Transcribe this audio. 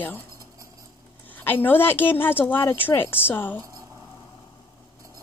I know that game has a lot of tricks, so.